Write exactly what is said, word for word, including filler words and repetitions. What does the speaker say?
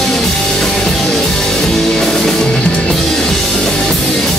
(no speech)